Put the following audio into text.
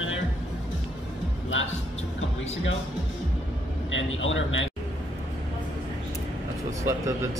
There last couple weeks ago, and the owner of That's what's left of the